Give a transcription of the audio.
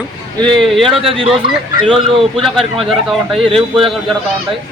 ఇది 7వ తేదీ ఈరోజు పూజా కార్యక్రమాలు జరుగుతూ ఉంటాయి. రేపు పూజా కార్యక్రమాలు జరుగుతూ ఉంటాయి.